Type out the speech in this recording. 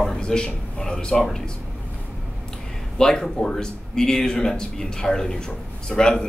Position on other sovereignties. Like reporters, mediators are meant to be entirely neutral. So rather than